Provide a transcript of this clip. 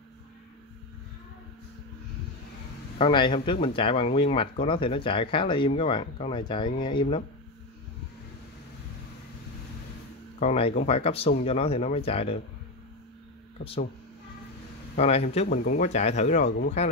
Con này hôm trước mình chạy bằng nguyên mạch của nó thì nó chạy khá là im các bạn. Con này chạy nghe im lắm. Con này cũng phải cấp xung cho nó thì nó mới chạy được. Cấp xung. Con này hôm trước mình cũng có chạy thử rồi, cũng khá là.